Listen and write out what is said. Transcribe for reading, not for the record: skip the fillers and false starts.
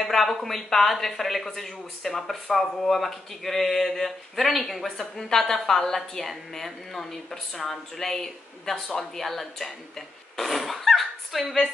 Bravo come il padre e fare le cose giuste, ma per favore, ma chi ti crede? Veronica in questa puntata fa l'ATM, non il personaggio, lei dà soldi alla gente. Sto